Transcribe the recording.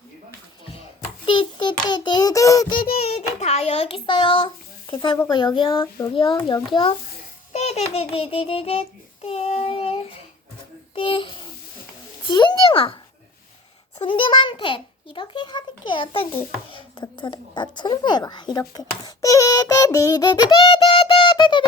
띠띠띠띠띠띠띠 다 여기 있어요. 개살보고 여기요, 여기요, 여기요. 띠띠띠띠띠띠띠 띠. 지진징아 손님한테 이렇게 하드게요. 어떻게 나처럼 해봐. 이렇게 띠띠띠띠띠띠띠띠띠.